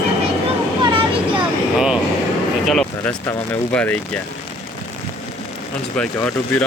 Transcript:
ઉપર આવી ગયા. હા, તો ચલો, રસ્તામાં અમે ઊભા રહી ગયા. હંસભાઈ કે હટ ઊભી.